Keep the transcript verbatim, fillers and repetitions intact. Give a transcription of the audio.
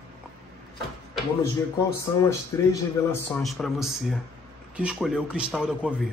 Vamos ver quais são as três revelações para você que escolheu o cristal da Cor Verde.